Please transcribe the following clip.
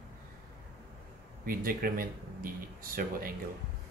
We decrement the servo angle.